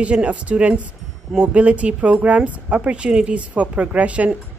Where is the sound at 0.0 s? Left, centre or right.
Centre.